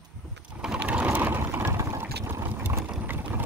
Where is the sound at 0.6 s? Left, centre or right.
Centre.